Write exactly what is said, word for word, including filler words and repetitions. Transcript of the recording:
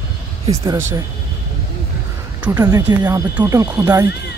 इस तरह से टोटल देखिए यहाँ पे टोटल खुदाई।